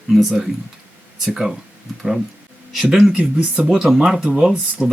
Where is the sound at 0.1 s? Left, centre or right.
Centre.